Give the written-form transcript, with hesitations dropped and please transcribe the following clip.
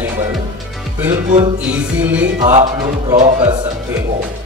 Animal बिल्कुल easily आप लोग ड्रॉ कर सकते हो।